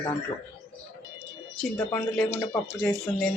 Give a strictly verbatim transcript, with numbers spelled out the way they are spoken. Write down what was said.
దాంట్లో. చింతపండు లేకుండా పప్పు చేస్తుంది.